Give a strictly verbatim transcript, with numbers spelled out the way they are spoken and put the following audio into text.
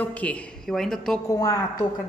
O quê? Eu ainda tô com a touca.